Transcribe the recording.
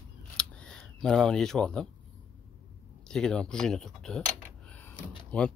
Mana buni yechib oldim. Tagida mana prujina turibdi.